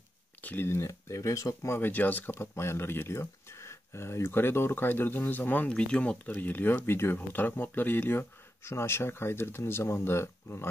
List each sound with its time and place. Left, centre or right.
0.4 s a sound: left
0.7 s speech: left
1.8 s speech: left
5.7 s speech: centre; by 10.7 s left